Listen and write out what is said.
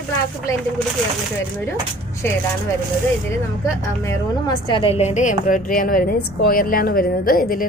Black ബ്ലെൻഡും കൂടി ചേർന്നിട്ട് വരുന്നൊരു ഷെയ്ഡാണ് വരുന്നത്. ഇതിൽ നമുക്ക് മെറൂണും മസ്റ്റാർഡ് യെല്ലോന്റെ എംബ്രോയിഡറി ആണ് വരുന്നത്. സ്ക്വയറിലാണ് വരുന്നത്. ഇതിൽ.